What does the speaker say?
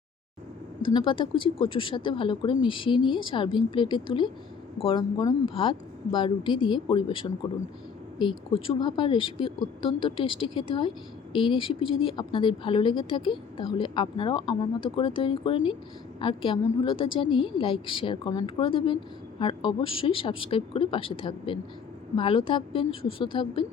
ধনেপাতা কুচি কচুর সাথে ভালো করে মিশিয়ে নিয়ে সার্ভিং প্লেটে তুলে গরম গরম ভাত বা রুটি দিয়ে পরিবেশন করুন। এই কচু ভাপার রেসিপি অত্যন্ত টেস্টি খেতে হয়। এই রেসিপি যদি আপনাদের ভালো লেগে থাকে তাহলে আপনারাও আমার মতো করে তৈরি করে নিন। আর কেমন হলো তা জানিয়ে like, share, comment করে দেবেন। আর অবশ্যই সাবস্ক্রাইব করে পাশে থাকবেন। ভালো থাকবেন, সুস্থ থাকবেন।